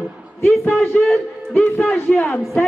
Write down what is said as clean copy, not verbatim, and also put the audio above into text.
Dîsa jin, dîsa jiyan.